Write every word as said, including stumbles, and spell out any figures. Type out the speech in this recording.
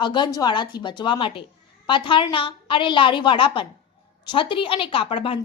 અગનજ્વાળાથી બચવા માટે પથારણા અને લારીવાળા પણ છત્રી અને કાપડ બાંધી.